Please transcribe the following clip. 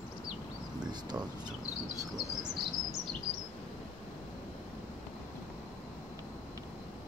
These stars are trying to the sky.